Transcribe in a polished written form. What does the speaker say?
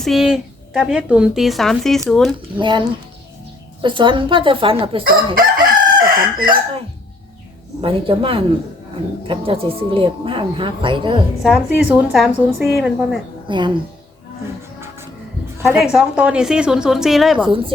4กับยายตุ่มตี340 แม่นไปสอนพระจะฝันน่ะไปสอนให้ยายฟังไปฝันไปยายไปบัดนี้จะมาอั่นคันเจ้าสิซื้อเลขมาอั่นหาข่อยเด้อ 340 304แมันพ่อแม่ แม่น ถ้าเลขสองตัวนี่4004เลยบ่ 0